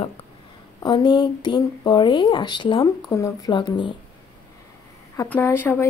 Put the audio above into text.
অনেক দিন পরে আসলাম কোনো ভ্লগ নিয়ে। আপনারা সবাই।